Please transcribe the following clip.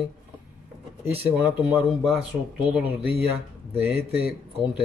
Y se van a tomar un vaso todos los días de este contenedor.